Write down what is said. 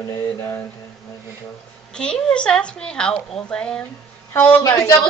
8, 9, 10, 11, 12. Can you just ask me how old I am? How old are you? Double.